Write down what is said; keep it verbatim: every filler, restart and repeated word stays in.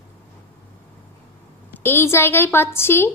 এই জায়গায় পাচ্ছি।